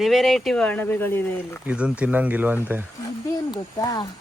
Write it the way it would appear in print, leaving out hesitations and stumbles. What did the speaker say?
Variety ಅಣಬೆಗಳಿವೆ ಇಲ್ಲಿ. ಇದನ್ ತಿನ್ನಂಗಿಲ್ವಂತೆ. ಇದೇನ್ ಗೊತ್ತಾ?